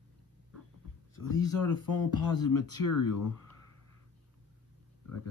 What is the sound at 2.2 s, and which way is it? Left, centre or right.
Speech, left.